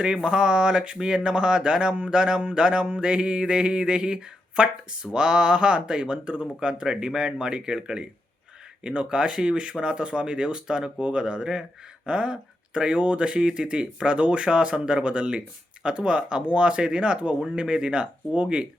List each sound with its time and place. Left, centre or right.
0.0 s speech: right